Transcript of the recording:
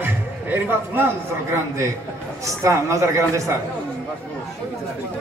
È arrivato un altro grande star, un'altra grande star.